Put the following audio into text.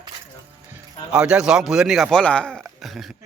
เอาจักสองผืนนี่ก็พอละ